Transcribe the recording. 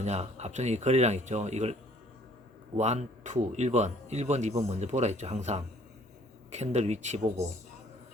뭐냐? 앞전에 이 거래량 있죠. 이걸 1, 2, 1번, 1번, 2번 먼저 보라 했죠. 항상 캔들 위치 보고.